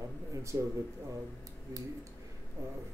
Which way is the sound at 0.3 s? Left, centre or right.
Right.